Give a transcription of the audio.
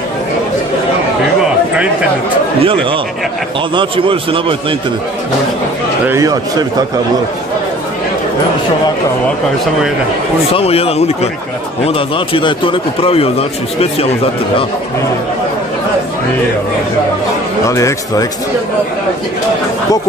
Ima, na internetu. Jele, a? A znači može se nabaviti na internetu. E, i ja ću sebi takav morat. Nema se ovakav je samo jedan. Samo jedan unikat. Onda znači da je to neko pravio, znači specijalno za tebe, a? Nije, Ali je ekstra, ekstra. Koliko